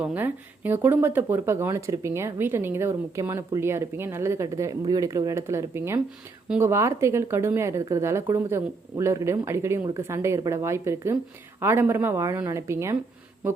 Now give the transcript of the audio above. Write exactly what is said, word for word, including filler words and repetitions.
நீங்கள் குடும்பத்தை பொறுப்பாக கவனிச்சிருப்பீங்க. வீட்டில் நீங்கள் தான் ஒரு முக்கியமான புள்ளியாக இருப்பீங்க. நல்லது கெட்டது முடிவெடுக்கிற ஒரு இடத்துல இருப்பீங்க. உங்கள் வார்த்தைகள் கடுமையாக இருக்கிறதால குடும்பத்தை உள்ளவர்களிடம் அடிக்கடி உங்களுக்கு சண்டை ஏற்பட வாய்ப்பு இருக்குது. ஆடம்பரமாக வாழணும்னு நினைப்பீங்க. உங்கள்